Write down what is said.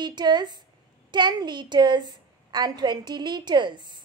Liters, 10 liters and 20 liters.